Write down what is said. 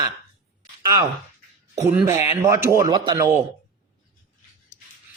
อ้าว ขุนแผนพ่อโชติวัตโน